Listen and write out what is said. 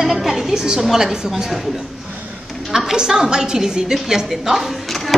La même qualité, c'est seulement la différence de couleur. Après ça, on va utiliser deux pièces d'étoffe.